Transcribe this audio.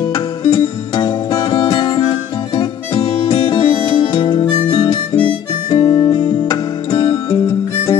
(no speech)